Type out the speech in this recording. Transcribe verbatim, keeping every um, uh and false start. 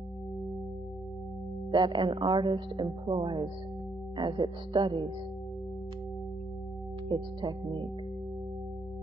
that an artist employs as it studies its technique.